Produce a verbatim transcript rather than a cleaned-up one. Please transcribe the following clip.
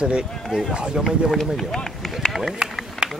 De, de "Ah, yo me llevo, yo me llevo". Y después.